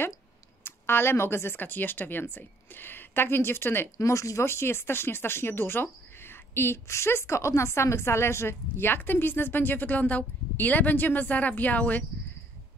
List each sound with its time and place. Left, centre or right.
0.7 s speech: left
4.0 s speech: left